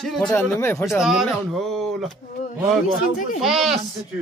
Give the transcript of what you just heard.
Photo हानिदिउँ है, photo हानिदिउँ है। आउनु हो ल। पास।